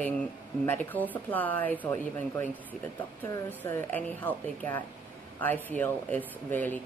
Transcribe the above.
Medical supplies or even going to see the doctor. So any help they get, I feel, is really